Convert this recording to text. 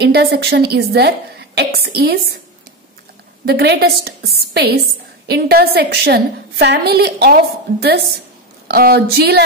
Intersection is there. X is the greatest space, intersection family of this G.